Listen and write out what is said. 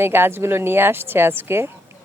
এই গাছগুলো নিয়ে আসছে আজকে।